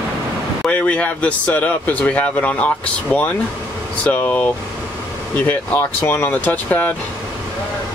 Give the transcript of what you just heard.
The way we have this set up is we have it on aux 1, so you hit aux 1 on the touchpad.